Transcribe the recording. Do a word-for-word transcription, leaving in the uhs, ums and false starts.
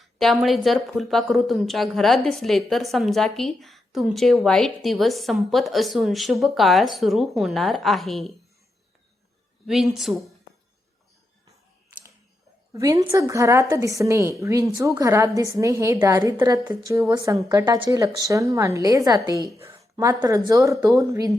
त्यामुळे जर फुलपाखरू तुमच्या घरात दिसले तर समजा की तुमचे वाईट दिवस संपत असून शुभ काळ सुरू होणार आहे. विंचू. विंच घरात दिसणे. विंचू घरात दिसणे हे दारिद्र्याचे व संकटाचे लक्षण मानले जाते. मात्र जर दोन विंचू.